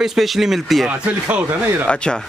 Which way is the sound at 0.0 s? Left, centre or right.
Centre.